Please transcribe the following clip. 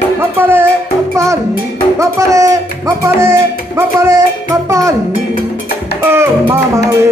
M ap pale, m ap pale, m ap pale, m ap pale, m ap pale, m ap pale. Oh, mama.